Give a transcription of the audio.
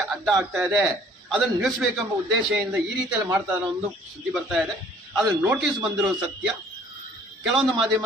ಅಡ್ಡ ಆಗ್ತಾ ಇದೆ, ಅದನ್ನು ನಿಲ್ಲಿಸಬೇಕೆಂಬ ಉದ್ದೇಶದಿಂದ ಈ ರೀತಿಯಲ್ಲಿ ಮಾಡ್ತಾ ಇರೋ ಒಂದು ಸುದ್ದಿ ಬರ್ತಾ ಇದೆ. ಆದರೆ ನೋಟಿಸ್ ಬಂದಿರೋ ಸತ್ಯ. ಕೆಲವೊಂದು ಮಾಧ್ಯಮ.